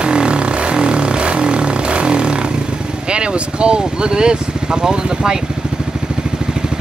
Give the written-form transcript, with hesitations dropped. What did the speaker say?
And it was cold. Look at this. I'm holding the pipe.